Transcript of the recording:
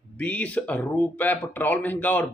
20 रुपए पेट्रोल महंगा और।